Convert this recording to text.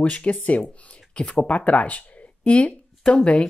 Esqueceu, que ficou para trás. E também